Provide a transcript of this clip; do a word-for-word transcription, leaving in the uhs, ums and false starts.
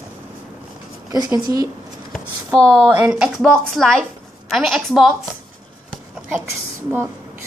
You guys can see it's for an Xbox Live. I mean Xbox. Xbox.